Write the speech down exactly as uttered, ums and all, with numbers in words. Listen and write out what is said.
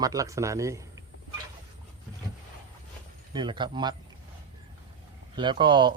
มัดลักษณะนี้ นี่แหละครับ มัด แล้วก็